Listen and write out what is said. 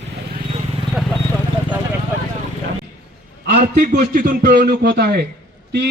आर्थिक गोष्टीतून पिळवणूक होत आहे. ती.